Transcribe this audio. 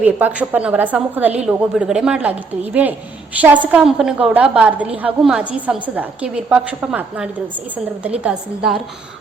ವಿರೂಪಾಕ್ಷಪ್ಪನವರ ಸಮ್ಮುಖದಲ್ಲಿ ಲೋಗೋ ಬಿಡುಗಡೆ ಮಾಡಲಾಗಿತ್ತು. ಈ ವೇಳೆ ಶಾಸಕ ಹಂಪನಗೌಡ ಬಾರ್ದಲಿ ಹಾಗೂ ಮಾಜಿ ಸಂಸದ ಕೆ ವಿರೂಪಾಕ್ಷಪ್ಪ ಮಾತನಾಡಿದರು. ಈ ಸಂದರ್ಭದಲ್ಲಿ ತಹಸೀಲ್ದಾರ್